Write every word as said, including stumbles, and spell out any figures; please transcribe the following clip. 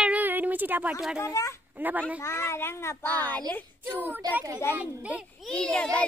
ഒരുമിച്ചിട്ട് ആ പാട്ട് പാടുന്നത്? എന്നാ പറഞ്ഞ? നാരങ്ങ പാല് ചൂട്ടൊക്കെ രണ്ട് ഇലകൾ.